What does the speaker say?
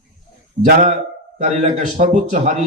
যারা তার এলাকায় সর্বোচ্চ হারিয়ে।